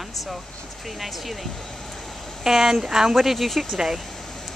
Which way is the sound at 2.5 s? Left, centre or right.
Centre.